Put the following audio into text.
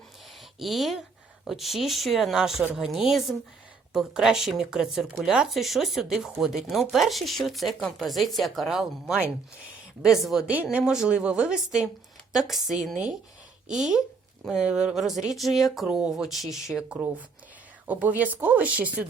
І очищує наш організм, покращує мікроциркуляцію. Що сюди входить? Ну, перше, що це композиція Корал Майн. Без води неможливо вивести токсини і розріджує кров, очищує кров. Обов'язково ще сюди.